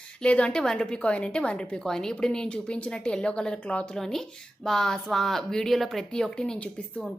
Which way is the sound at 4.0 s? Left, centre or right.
Centre.